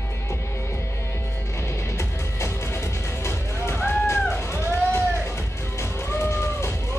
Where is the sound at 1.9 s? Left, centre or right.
Left.